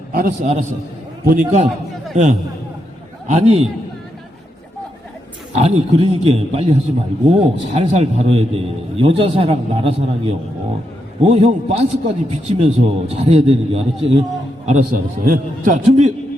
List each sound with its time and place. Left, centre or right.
0.1 s a man's voice: right
3.2 s a man's voice: right
5.5 s a man's voice: right
14.7 s a man's voice: right